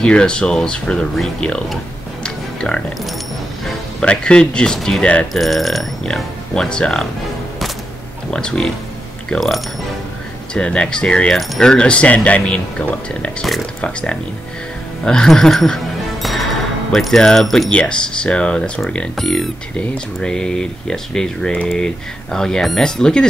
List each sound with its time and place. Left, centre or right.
0.0 s speech: centre
2.2 s music: centre
4.0 s speech: centre
4.7 s speech: centre
6.5 s speech: centre
8.3 s speech: centre
10.5 s speech: centre
11.3 s speech: centre
11.7 s speech: centre
17.7 s speech: centre